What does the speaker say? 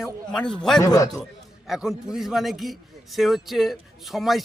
মানুষ ভয় করতো। এখন পুলিশ মানে কি, সে হচ্ছে সমাজ।